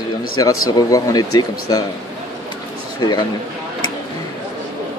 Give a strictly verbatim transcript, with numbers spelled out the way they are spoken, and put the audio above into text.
On essaiera de se revoir en été, comme ça, ça ira mieux.